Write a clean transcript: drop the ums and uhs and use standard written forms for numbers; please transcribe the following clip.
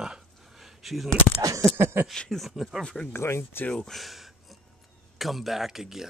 She's never going to come back again.